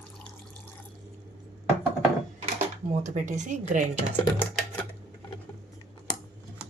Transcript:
మూత పెట్టేసి గ్రైండ్ చేస్తున్నాను.